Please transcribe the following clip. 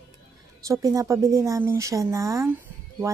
So, pinapabili namin siya ng